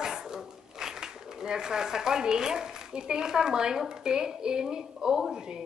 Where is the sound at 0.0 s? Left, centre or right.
Centre.